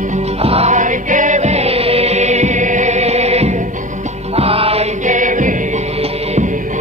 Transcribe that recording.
Hay que ver, hay que ver.